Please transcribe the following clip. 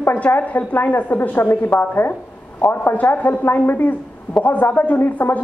Panchayat helpline establish करने की बात है और पंचायत हेल्पलाइन में भी बहुत ज़्यादा जो नीड समझ।